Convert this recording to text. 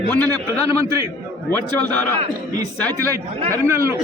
మొన్ననే ప్రధానమంత్రి వర్చువల్ ద్వారా ఈ శాటిలైట్ టెర్మినల్ ను.